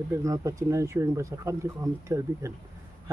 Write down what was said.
Pachina nisoenggipa sakantiko mitelbegen.